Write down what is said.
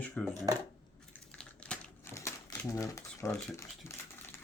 Gözlüğü. Çin'den sipariş etmiştik.